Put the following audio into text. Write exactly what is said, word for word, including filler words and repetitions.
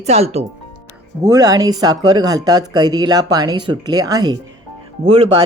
चालतो. गूळ आणि साखर घालताच कैरीला पाणी सुटले आहे. गूळ बारीक.